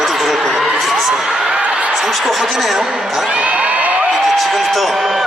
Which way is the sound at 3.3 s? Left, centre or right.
Right.